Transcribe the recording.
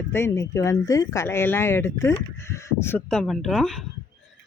இன்றைக்கி வந்து களையெல்லாம் எடுத்து சுத்தம் பண்ணுறோம்.